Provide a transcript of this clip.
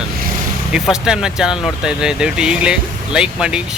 ನೀವು first time ನನ್ನ channel ನೋಡ್ತಾ ಇದ್ದರೆ ದಯವಿಟ್ಟು ಈಗಲೇ ಲೈಕ್ ಮಾಡಿ.